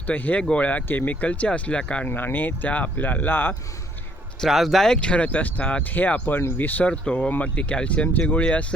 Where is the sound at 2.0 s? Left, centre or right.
Left.